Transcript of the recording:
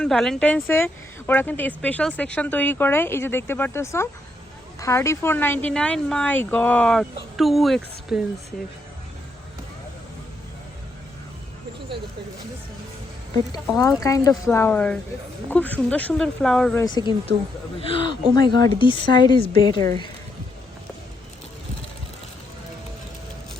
ভ্যালেন্টাইন্সে ওরা কিন্তু special section তৈরি করে। এই যে দেখতে পারতেছো, 34.99। My God, too expensive. But all kind of flower, খুব সুন্দর সুন্দর ফ্লাওয়ার রয়েছে কিন্তু। Oh my God, this side is better.